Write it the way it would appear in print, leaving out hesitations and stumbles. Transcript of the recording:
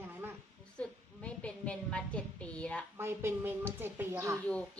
ยังไงมั่ง รู้สึกไม่เป็นเมนมา7 ปีละ ไม่เป็นเมนมา7 ปีอะค่ะ อยู่ๆ